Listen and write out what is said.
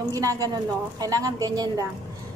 Yung ginagano, no, kailangan ganyan lang.